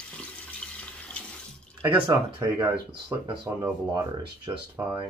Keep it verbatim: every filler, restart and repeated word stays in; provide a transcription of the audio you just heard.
I guess I don't have to tell you guys, but slickness on Nova Lauder is just fine.